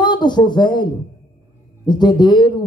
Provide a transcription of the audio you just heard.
Quando for velho, entenderam?